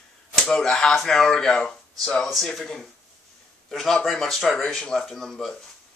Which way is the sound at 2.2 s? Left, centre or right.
Centre.